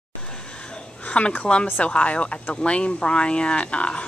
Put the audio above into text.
I'm in Columbus, Ohio at the Lane Bryant.